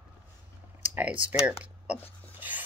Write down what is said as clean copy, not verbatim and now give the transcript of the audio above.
All right, Spirit.